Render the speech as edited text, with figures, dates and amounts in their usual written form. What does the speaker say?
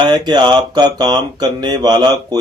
है कि आपका काम करने वाला कोई।